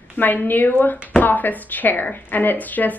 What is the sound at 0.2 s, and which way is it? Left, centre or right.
A woman's voice, left.